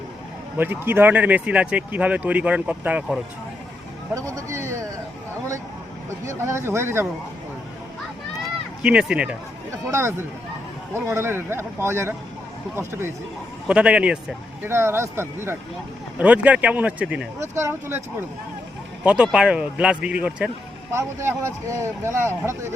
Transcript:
বলছি, কি ধরনের মেশিন আছে, কিভাবে তৈরি করেন, কত টাকা খরচ? ঘরের মধ্যে কি অনেক ওই বিয়ের কাছাকাছি হয়ে গেছে আমার। কি মেশিন এটা? এটা সোডা মেশিন, এটা ওল্ড মডেলের, এটা এখন পাওয়া যায় না, খুব কষ্ট পেয়েছি। কোথা থেকে নিয়ে এসছেন? এটা রাজস্থান, গুজরাট। রোজগার কেমন হচ্ছে দিনে? রোজগার এখন চলে যাচ্ছে করে। কত পার গ্লাস বিক্রি করছেন? তার মধ্যে এখন আজকে মেলা হঠাৎ।